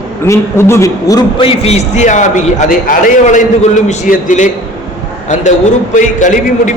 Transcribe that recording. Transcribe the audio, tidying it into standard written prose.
மின் உதுவின் உறுப்பை ஃபி இஸ்திஆபிஹி அதை அடைய வளைந்து கொள்ளும் விஷயத்திலே, அந்த உறுப்பை கழுவி.